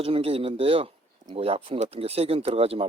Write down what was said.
주는 게 있는데요. 뭐 약품 같은 게 세균 들어가지 말.